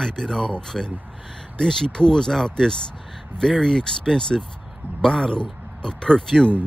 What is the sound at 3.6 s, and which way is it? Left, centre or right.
Speech, centre.